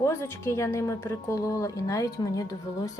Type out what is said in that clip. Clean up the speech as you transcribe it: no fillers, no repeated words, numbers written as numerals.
Козочки я ними приколола, і навіть мені довелося.